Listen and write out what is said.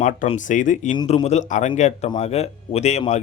மாற்றம் செய்து இன்று முதல் அரங்கேற்றமாக உதயமாகி.